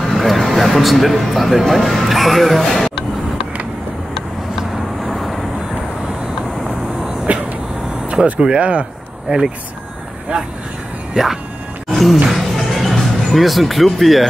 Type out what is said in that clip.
Okay. Jeg har kun sådan lidt fart væk mig, ikke? Okay. Tror jeg sgu, vi er her, Alex. Ja. Ja. Det er sådan en klub, vi er.